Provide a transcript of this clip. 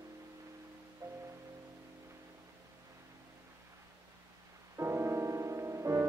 (no speech)